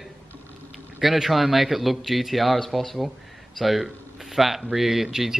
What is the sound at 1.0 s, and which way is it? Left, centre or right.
Speech, centre.